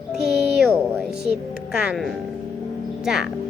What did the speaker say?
ที่อยู่ชิดกัน จะ